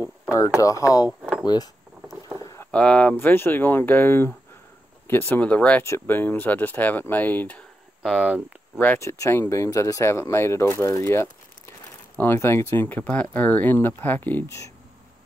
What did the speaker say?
Or to haul with. I'm eventually going to go get some of the ratchet booms. I just haven't made ratchet chain booms. I just haven't made it over there yet. Only thing that's in the package.